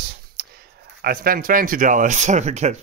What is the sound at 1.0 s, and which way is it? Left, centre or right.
Speech, right.